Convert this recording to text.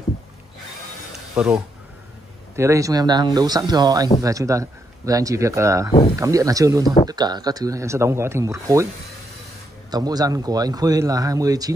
Pro. Thì ở đây chúng em đang đấu sẵn cho anh và chúng ta về anh chỉ việc cắm điện là chơi luôn thôi. Tất cả các thứ này em sẽ đóng gói thành một khối. Tổng bộ gian của anh Khuê là 29.